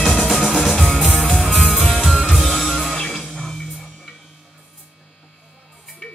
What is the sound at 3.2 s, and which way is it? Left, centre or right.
Music, left.